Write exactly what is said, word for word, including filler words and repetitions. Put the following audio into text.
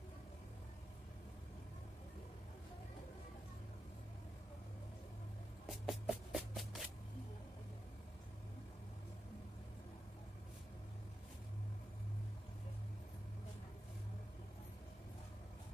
(no speech)